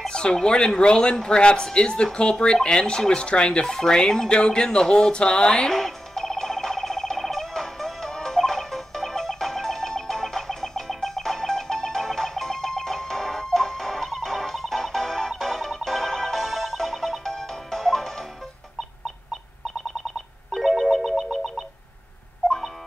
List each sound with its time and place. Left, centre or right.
0.1 s speech: left
5.8 s music: centre
20.5 s music: centre